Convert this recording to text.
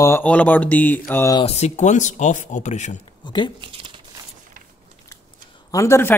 All about the sequence of operation. Okay. Another